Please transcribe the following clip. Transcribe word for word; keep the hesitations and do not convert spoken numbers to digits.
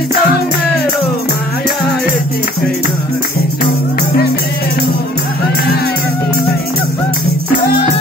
मेरो माया यतिकै नरिसाउ।